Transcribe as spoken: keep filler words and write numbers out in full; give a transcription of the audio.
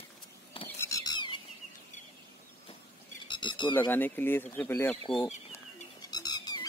इसको लगाने के लिए सबसे पहले आपको।